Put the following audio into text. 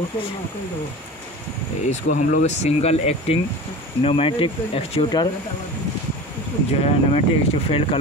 इसको हम लोग single acting pneumatic actuator जो है, pneumatic actuator fail.